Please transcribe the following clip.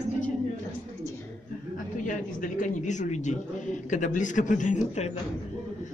Здравствуйте. А то я издалека не вижу людей. Когда близко подойду, тогда.